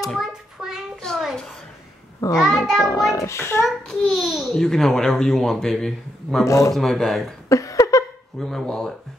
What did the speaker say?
I want Pringles. Oh my gosh. Dad, I want cookies. You can have whatever you want, baby. My wallet's in my bag. Look at my wallet.